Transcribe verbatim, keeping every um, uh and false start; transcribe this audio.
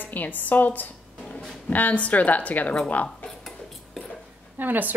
And salt, and stir that together real well. I'm gonna stir